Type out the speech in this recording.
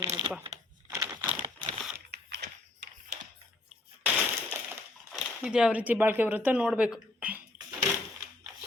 ಇದು ಯಾವ ರೀತಿ ಬಾಳಿಕೆ ಬರುತ್ತೋ ನೋಡಬೇಕು.